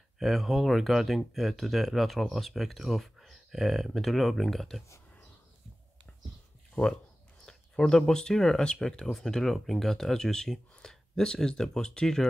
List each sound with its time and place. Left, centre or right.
0.2 s speech: centre
6.8 s speech: left
7.4 s a sound: centre
8.1 s speech: centre